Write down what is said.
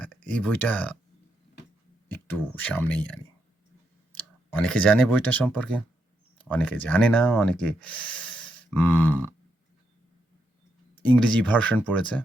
এই বইটা একটু সামনেই আনি। অনেকে জানে বইটা সম্পর্কে, অনেকে জানে না, অনেকে ইংরেজি ভার্সন পড়েছে।